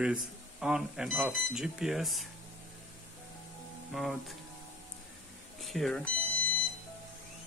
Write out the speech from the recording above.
Is on and off GPS mode here.